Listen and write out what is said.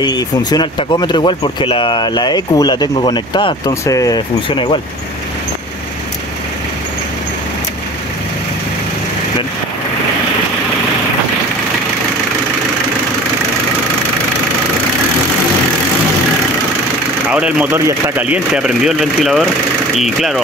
Y funciona el tacómetro igual porque la ECU la tengo conectada, entonces funciona igual. ¿Ven? Ahora el motor ya está caliente, ha prendido el ventilador y claro,